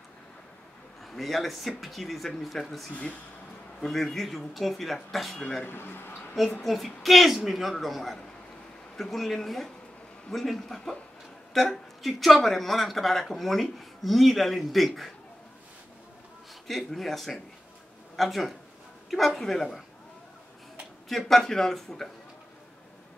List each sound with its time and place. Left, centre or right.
1.0 s speech: centre
5.3 s speech: centre
5.7 s speech: left
6.6 s speech: centre
16.6 s speech: centre
21.3 s speech: centre